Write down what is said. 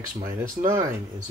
X minus 9 is